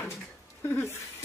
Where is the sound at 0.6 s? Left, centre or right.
Left.